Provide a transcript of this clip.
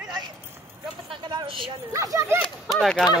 Kana.